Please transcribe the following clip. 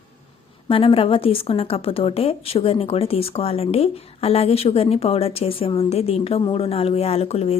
మనం రవ్వ తీసుకున్న కప్పుతోటే షుగర్ని కూడా తీసుకోవాలండి. అలాగే షుగర్ని పౌడర్ చేసే ముందే దీంట్లో 3-4 యాలకులు.